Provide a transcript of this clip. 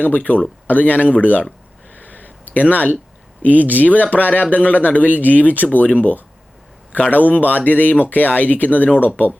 അങ്ങ് പൊയ്ക്കോളും, അത് ഞാനങ്ങ് വിടുകയാണ്. എന്നാൽ ഈ ജീവിത പ്രാരാബ്ദങ്ങളുടെ നടുവിൽ ജീവിച്ചു പോരുമ്പോൾ കടവും ബാധ്യതയുമൊക്കെ ആയിരിക്കുന്നതിനോടൊപ്പം